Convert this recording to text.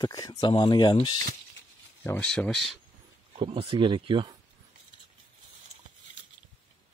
Artık zamanı gelmiş. Yavaş yavaş kopması gerekiyor.